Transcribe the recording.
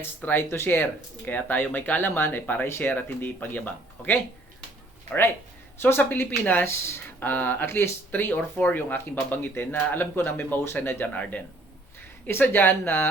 Let's try to share. Kaya tayo may kaalaman ay para i-share at hindi pagyabang. Okay? Alright. So sa Pilipinas, at least 3 or 4 yung aking babanggitin na alam ko na may mahusay na John Arden. Isa dyan na